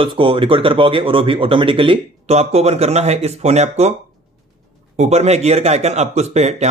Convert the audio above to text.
को रिकॉर्ड कर पाओगे और वो भी ऑटोमेटिकली। तो आपको ओपन करना है इस फोन ऐप को। ऊपर में गियर का आइकन, आपको उस पर।